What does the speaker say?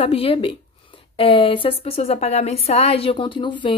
GB. Se as pessoas apagar a mensagem, eu continuo vendo.